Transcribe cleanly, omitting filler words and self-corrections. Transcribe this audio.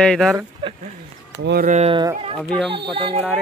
इधर और अभी हम पतंग उड़ा रहे।